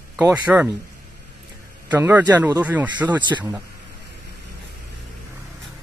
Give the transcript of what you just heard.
高12米，整个建筑都是用石头砌成的。